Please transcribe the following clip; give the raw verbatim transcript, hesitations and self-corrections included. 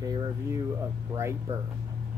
A review of Brightburn.